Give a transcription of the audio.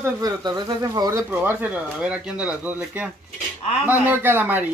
Pero tal vez hacen favor de probárselo, a ver a quién de las dos le queda. Ah, más mejor que a la María.